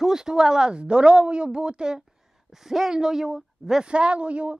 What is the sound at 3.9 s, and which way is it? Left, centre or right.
Speech, right.